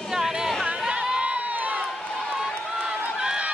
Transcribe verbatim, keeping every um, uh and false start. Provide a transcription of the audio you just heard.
Got it.